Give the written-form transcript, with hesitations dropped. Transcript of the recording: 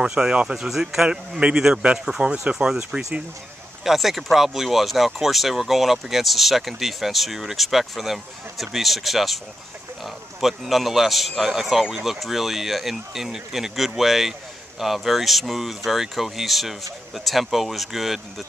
By the offense, was it kind of maybe their best performance so far this preseason? Yeah, I think it probably was. Now, of course, they were going up against the second defense, so you would expect for them to be successful. But nonetheless, I thought we looked really in a good way, very smooth, very cohesive. The tempo was good. The